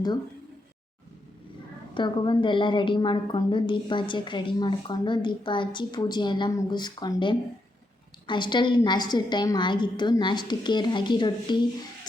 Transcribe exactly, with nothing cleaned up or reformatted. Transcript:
ತೊಗೊಬಂದೆಲ್ಲ ready ಮಾಡಿಕೊಂಡು ದೀಪ ಹಚ್ಚೋಕೆ ready ಮಾಡಿಕೊಂಡು ದೀಪ ಹಚ್ಚಿ ಪೂಜೆ ಎಲ್ಲ ಮುಗಿಸ್ಕೊಂಡೆ. ಅಷ್ಟರಲ್ಲಿ ನಾಷ್ಟದ ಟೈಮ್ ಆಗಿತ್ತು. ನಾಷ್ಟಕ್ಕೆ ರಾಗಿ ರೊಟ್ಟಿ.